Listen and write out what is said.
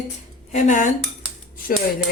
Hemen şöyle.